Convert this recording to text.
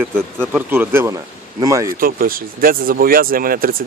Та апаратура, де вона? Немає її. Хто пише? Де це зобов'язує мене 30